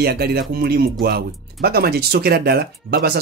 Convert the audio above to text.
Yagalira ku mulimu gwabwe. Bagamba nti ekisookera ddala babasa.